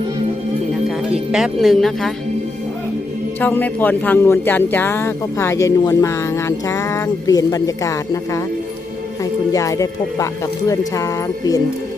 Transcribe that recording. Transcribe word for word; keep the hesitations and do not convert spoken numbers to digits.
นี่นะคะ อีกแป๊บหนึ่งนะคะ ช่องแม่พรพังนวลจันทร์จ้าก็พายายนวลมางานช้างเปลี่ยนบรรยากาศนะคะ ให้คุณยายได้พบปะกับเพื่อนช้างเปลี่ยน